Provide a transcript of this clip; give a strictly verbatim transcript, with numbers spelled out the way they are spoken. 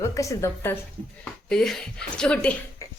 बघ कसे दबतात ते छोटे.